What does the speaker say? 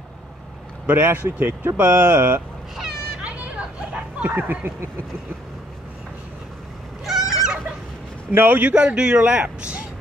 But Ashley kicked your butt. I'm gonna go kick it forward. No, you got to do your laps.